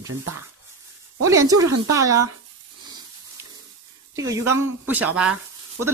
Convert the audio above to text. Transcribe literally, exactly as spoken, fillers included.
真大，我脸就是很大呀。这个鱼缸不小吧？我的。